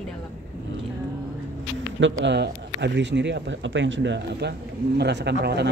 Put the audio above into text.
Dalam. Gitu. Dok, Adri sendiri apa yang sudah merasakan perawatan?